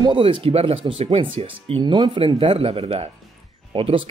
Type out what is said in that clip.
Modo de esquivar las consecuencias y no enfrentar la verdad. Otros